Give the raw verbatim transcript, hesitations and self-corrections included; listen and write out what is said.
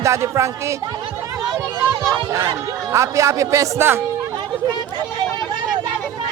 Daddy Frankie. Yan. Happy, happy Fiesta.